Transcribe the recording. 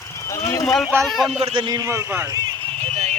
নির্মল পাল phone করছে, নির্মল পাল।